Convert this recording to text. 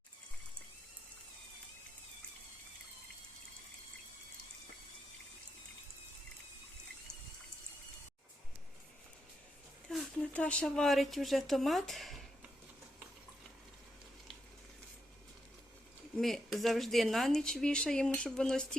Так, Наташа варить уже томат. Ми завжди на ніч вішаємо, щоб воно.